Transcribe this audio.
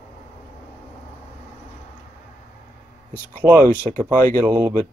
It's close. I could probably get a little bit